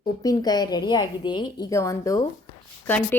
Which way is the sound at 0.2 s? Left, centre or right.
Centre.